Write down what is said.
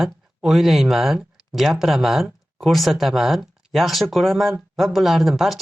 O'ylayman, gapiraman, ko'rsataman, yaxshi ko'raman va bularni barchasi.